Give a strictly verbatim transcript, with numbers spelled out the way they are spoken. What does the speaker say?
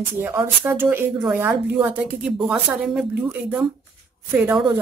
है। और इसका जो एक रॉयल ब्लू आता है, क्योंकि बहुत सारे में ब्लू एकदम फेड आउट हो जाता है।